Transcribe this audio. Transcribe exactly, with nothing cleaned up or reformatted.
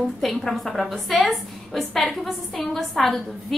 Tenho pra mostrar pra vocês. Eu espero que vocês tenham gostado do vídeo.